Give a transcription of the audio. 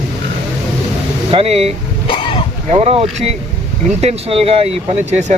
కానీ ఎవరో వచ్చి ఇంటెన్షనల్గా ఈ పని చేశారు.